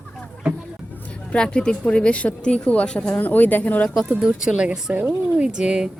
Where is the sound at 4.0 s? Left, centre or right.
Centre.